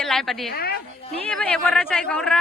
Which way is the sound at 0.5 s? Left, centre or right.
Left.